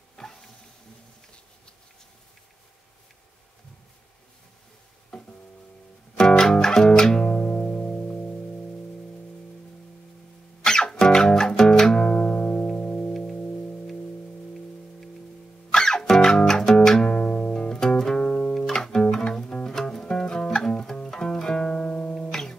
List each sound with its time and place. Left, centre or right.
0.1 s a sound: centre
6.1 s music: centre; by 8.4 s left
10.6 s music: centre
12.1 s music: left
15.7 s music: centre
17.2 s music: left